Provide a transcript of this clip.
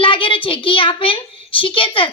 लागेर छे की आपण शिकेच।